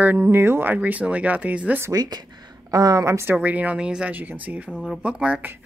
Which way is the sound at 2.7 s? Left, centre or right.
Right.